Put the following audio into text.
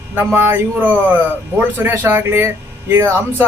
ನಮ್ಮ ಇವರು ಗೋಲ್ಡ್ ಸುರೇಶ್ ಆಗಲಿ, ಈ ಹಂಸ.